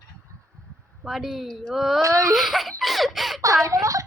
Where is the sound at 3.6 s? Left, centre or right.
Right.